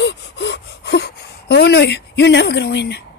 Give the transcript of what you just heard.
Oh no, you're never gonna win.